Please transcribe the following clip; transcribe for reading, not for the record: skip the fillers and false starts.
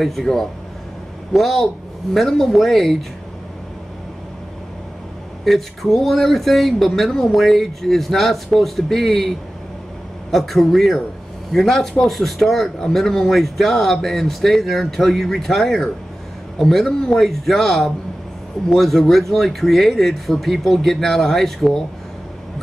To go up. Well, minimum wage, it's cool and everything, but minimum wage is not supposed to be a career. You're not supposed to start a minimum wage job and stay there until you retire. A minimum wage job was originally created for people getting out of high school,